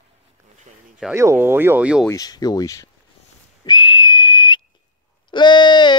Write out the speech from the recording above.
Ja, jó, jó, jó is, jó is. Lé!